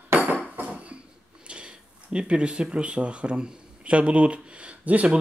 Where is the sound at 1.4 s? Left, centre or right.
Right.